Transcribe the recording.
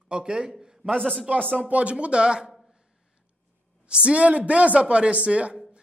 Ok? Mas a situação pode mudar. Se ele desaparecer,